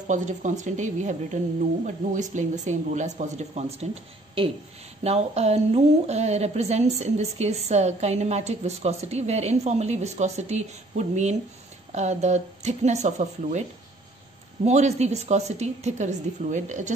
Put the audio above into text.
Positive constant A, we have written nu, but nu is playing the same role as positive constant A. Now, nu represents in this case kinematic viscosity, where informally viscosity would mean the thickness of a fluid. More is the viscosity, thicker is the fluid.